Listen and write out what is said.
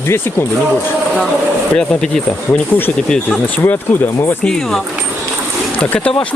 2 секунды, не больше. Приятного аппетита. Вы не кушаете, пьете. Значит, вы откуда? Мы вас не видели. Так это ваш.